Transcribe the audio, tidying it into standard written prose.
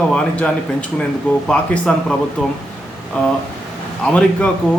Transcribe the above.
వాణిజ్యాన్ని పెంచుకునేందుకు పాకిస్తాన్ ప్రభుత్వం అమెరికాకు.